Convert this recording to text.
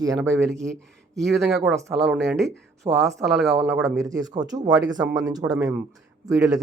80,000కి ఈ విధంగా కూడా స్థలాలు ఉన్నాయండి. సో ఆ స్థలాలు కావాలన్నా కూడా మీరు తీసుకోవచ్చు. వాటికి సంబంధించి కూడా మేము వీడియోలు.